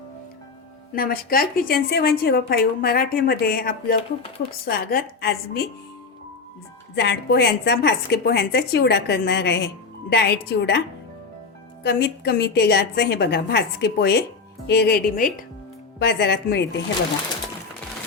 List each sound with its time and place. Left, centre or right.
0.9 s a woman's voice: left
6.9 s a woman's voice: left